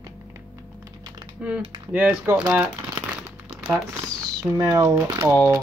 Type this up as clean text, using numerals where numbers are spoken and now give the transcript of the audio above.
Yeah, it's got that smell of